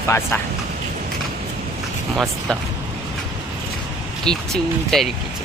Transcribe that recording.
પાછા મસ્ત કીચું તારી કીચું.